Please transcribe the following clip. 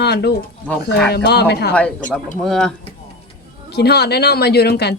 ฮอดลูก บ่ เคยบ่แม่เฒ่า ค่อยก็บ่เมื่อ คิดฮอดได้เนาะ มาอยู่นำกัน